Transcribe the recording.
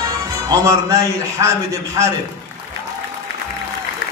عمر نايل حامد محارب.